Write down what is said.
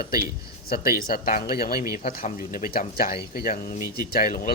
ติสติสตังก็ยังไม่มีพระธรรมอยู่ในประจำใจ ก็ยังมีจิตใจหลงละ